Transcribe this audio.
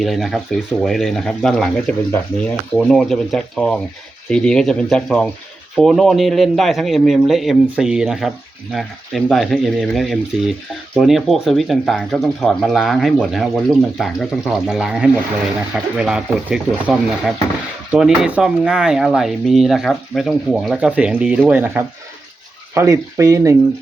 เลยนะครับ สวยๆเลยนะครับ ด้านหลังก็จะเป็นแบบนี้ phono จะเป็นแจ็คทองซีดีก็จะเป็นแจ็คทอง phono นี่เล่นได้ทั้ง MM และ MC นะครับนะเล่นได้ทั้ง MM และ MC ตัวนี้พวกสวิตช์ต่างๆ ก็ต้องถอดมาล้างให้หมดนะครับ volume ต่างๆ ก็ต้องถอดมาล้างให้หมดเลยนะครับ เวลาตรวจเช็คตรวจซ่อมนะครับ ตัวนี้ซ่อมง่ายอะไหล่มีนะครับ ไม่ต้องห่วงแล้วก็เสียงดีด้วยนะครับ ผลิตปี